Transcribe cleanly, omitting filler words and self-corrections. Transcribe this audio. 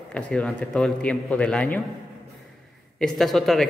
Casi durante todo el tiempo del año. Esta es otra.